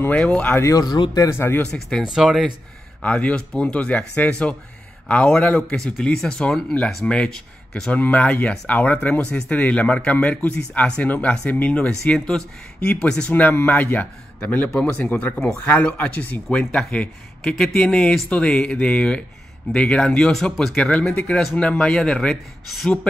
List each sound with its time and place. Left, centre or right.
0.0 s speech: centre
0.7 s speech: left
1.1 s speech: left
1.4 s speech: left
1.7 s speech: centre
2.0 s speech: centre
3.0 s speech: centre